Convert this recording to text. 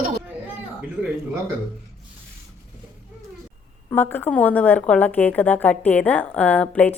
മക്കൾക്ക് 3 പേർക്കുള്ള കേക്ക് ഇതാ കട്ട് ചെയ്ത് പ്ലേറ്റിൽ.